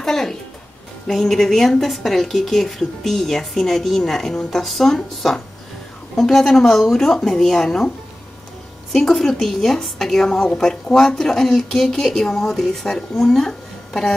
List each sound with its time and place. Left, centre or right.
0.0 s a woman's voice: centre
8.9 s a woman's voice: centre